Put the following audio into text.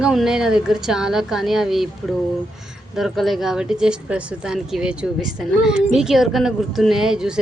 ఉన్నాయి నా దగ్గర చాలా, కానీ అవి ఇప్పుడు దొరకలే కాబట్టి జస్ట్ ప్రస్తుతానికి ఇవే చూపిస్తాను. మీకు ఎవరికైనా గుర్తున్నాయా జ్యూసెస్?